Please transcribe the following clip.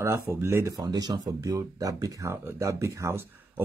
Order for lay the foundation for build that big house.